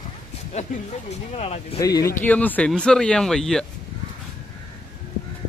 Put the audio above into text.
എനിക്കൊന്ന് സെൻസർ ചെയ്യാൻ വയ്യ.